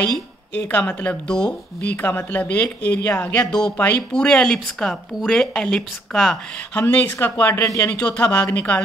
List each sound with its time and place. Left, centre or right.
0.6 s speech: centre
3.7 s speech: left
6.7 s speech: centre